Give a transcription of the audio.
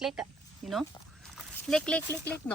ๆอ่ะ เล็กๆเล็กๆ